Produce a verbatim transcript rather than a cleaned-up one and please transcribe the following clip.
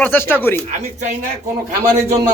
চেষ্টা করি। আমি চাই না কোনো খামারের জন্য।